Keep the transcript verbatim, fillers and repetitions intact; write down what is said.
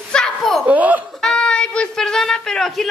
¡Sapo! ¡Oh! Ay, pues perdona, pero aquí